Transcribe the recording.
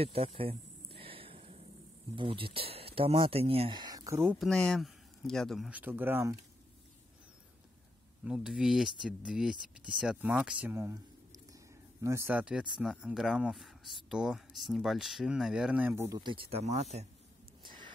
Так и будет. Томаты не крупные. Я думаю, что грамм, ну, 200-250 максимум. Ну и, соответственно, граммов 100 с небольшим, наверное, будут эти томаты.